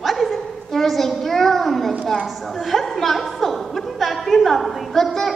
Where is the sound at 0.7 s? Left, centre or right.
Centre.